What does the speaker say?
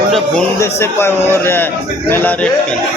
Phone দিচ্ছে, কয় ওর মেলা রেট কেন?